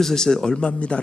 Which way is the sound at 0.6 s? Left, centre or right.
Left.